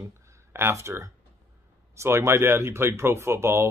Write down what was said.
after. So like my dad, he played pro football.